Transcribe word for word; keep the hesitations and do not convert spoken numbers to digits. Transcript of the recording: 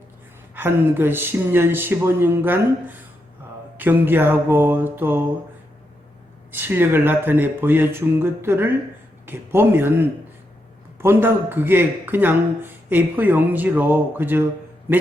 한 그 십 년, 십오 년간 어, 경기하고 또 실력을 나타내 보여준 것들을 이렇게 보면, 본다 그게 그냥 에이포 용지로 그저.